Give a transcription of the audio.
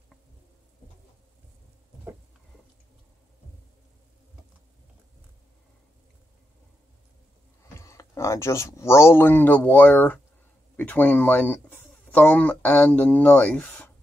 I'm just rolling the wire between my thumb and the knife.